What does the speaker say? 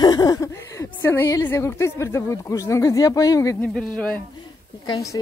Все наелись. Я говорю, кто теперь-то будет кушать? Он говорит, я поем, говорит, не переживай. И, конечно,